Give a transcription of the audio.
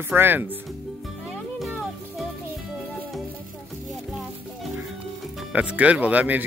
Friends. I only know two people that were in my class yet last year. That's good. Well, that means